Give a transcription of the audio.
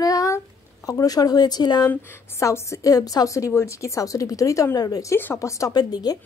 আমরা অগ্রসর হয়েছিলাম সাউথ সিটি বলছি কি, সাউথ সিটির ভিতরেই তো আমরা রয়েছি, শপার স্টপের দিকে।